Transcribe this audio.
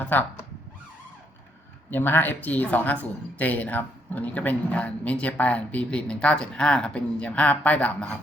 สำหรับ Yamaha FG 250J นะครับ ตัวนี้ก็เป็นงาน Made Japan ปีผลิต 1975 นะครับ เป็น Yamaha ป้ายดำนะครับ